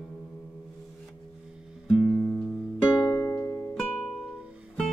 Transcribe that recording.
(no speech)